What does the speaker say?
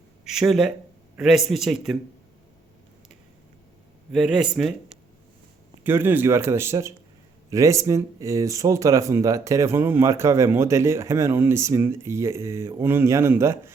Şöyle resmi çektim. Ve resmi gördüğünüz gibi arkadaşlar, resmin sol tarafında telefonun marka ve modeli, hemen onun ismin onun yanında.